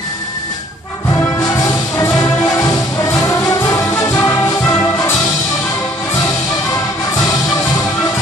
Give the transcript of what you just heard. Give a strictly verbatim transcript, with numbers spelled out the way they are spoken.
(no speech)